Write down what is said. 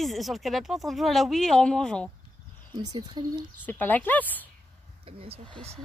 Sur le canapé en train de jouer à la Wii en mangeant. Mais c'est très bien. C'est pas la classe? Bien sûr que si.